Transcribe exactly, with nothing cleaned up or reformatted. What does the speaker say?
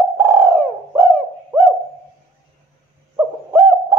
(no speech)